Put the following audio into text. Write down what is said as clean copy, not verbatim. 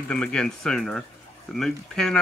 Them again sooner. So move the pin.